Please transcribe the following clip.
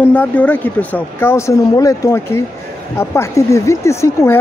Nada de ouro aqui, pessoal. Calça no moletom aqui, a partir de R$ 25.